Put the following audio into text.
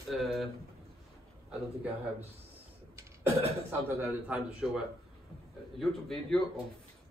I don't think I have. Sometimes I have the time to show a YouTube video of.